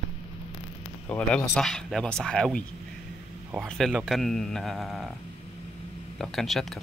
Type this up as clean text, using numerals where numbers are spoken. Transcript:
هو لعبها صح، لعبها صح قوي. هو حرفيا لو كان شات كان.